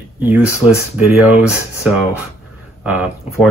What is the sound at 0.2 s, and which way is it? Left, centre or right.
Speech, centre.